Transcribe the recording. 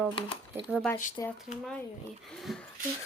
Роблю. Як ви бачите, я тримаю і.